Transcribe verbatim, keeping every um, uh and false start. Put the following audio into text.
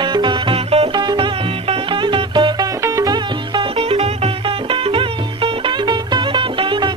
(no speech)